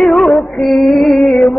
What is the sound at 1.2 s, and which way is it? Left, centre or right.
Music, centre.